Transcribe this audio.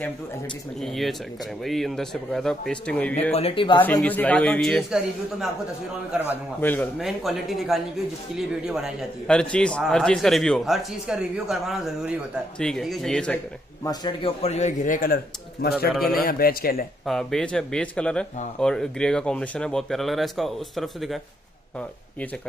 Same to as it is मिलते हैं। ये चेक करें भाई, अंदर से बाकायदा पेस्टिंग हुई हुई है, क्वालिटी बार बार की सिलाई हुई हुई है। इसका रिव्यू तो मैं आपको तस्वीरों में करवा दूंगा। बिल्कुल। मेन क्वालिटी दिखाने की जिसके लिए वीडियो बनाई जाती है, हर चीज का रिव्यू, हर चीज का रिव्यू करवाना जरूरी होता है। ठीक है, ये चेक करें, मस्टर्ड के ऊपर जो है grey colour, mustard के लिए या बेज के लिए। हाँ बेज है, बेज कलर है और ग्रे का कॉम्बिनेशन है, बहुत प्यारा लग रहा है। इसका उस तरफ से दिखाएं, हाँ ये चेक।